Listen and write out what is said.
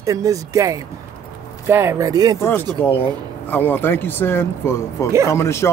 In this game. Go ahead, Randy. First of all, I want to thank you, Sin, for coming to